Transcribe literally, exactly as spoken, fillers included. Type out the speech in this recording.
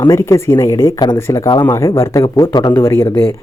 அமெரிக்க சீனா இடையே கடந்த சில காலமாக வர்த்தக போர் தொடர்ந்து வருகிறது.